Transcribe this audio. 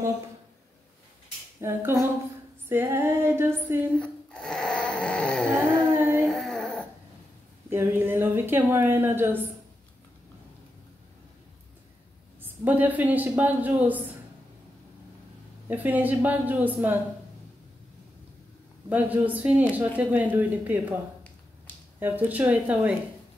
Up. And come up. Say hi, Justin. Hi. You really love the camera, you know, just. But you finish the bag juice. You finish the bag juice, man. Bag juice finish. What you going to do with the paper? You have to throw it away.